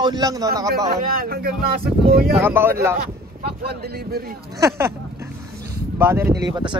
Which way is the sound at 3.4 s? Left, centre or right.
Right.